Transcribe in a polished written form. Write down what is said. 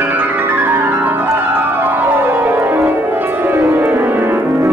(no speech)